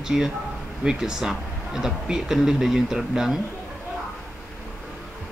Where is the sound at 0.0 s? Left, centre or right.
Centre.